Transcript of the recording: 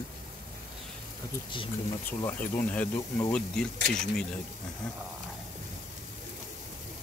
هادو التجميل. كما تلاحظون هادو مواد ديال التجميل هادو.